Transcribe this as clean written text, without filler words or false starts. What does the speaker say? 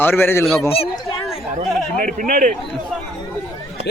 அவர் பேரே சொல்லுங்க அப்போ. பின்னாடி பின்னாடி.